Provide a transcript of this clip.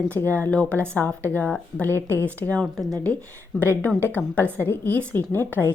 మంచిగా లోపల సాఫ్ట్గా భలే టేస్ట్గా ఉంటుందండి. బ్రెడ్ ఉంటే కంపల్సరీ ఈ స్వీట్ని ట్రై.